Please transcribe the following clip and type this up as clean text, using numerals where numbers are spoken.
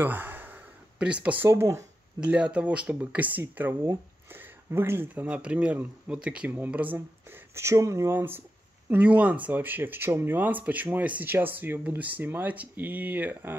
Приспособу для того, чтобы косить траву. Выглядит она примерно вот таким образом. В чем нюанс? Нюанс вообще, в чем нюанс, почему я сейчас ее буду снимать и